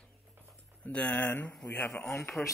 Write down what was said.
Then we have our own personal.